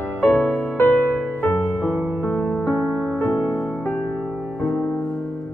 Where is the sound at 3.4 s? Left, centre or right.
Centre.